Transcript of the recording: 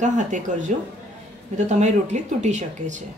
હાથે કરજો, નહીં તો તમારી રોટલી તૂટી શકે છે.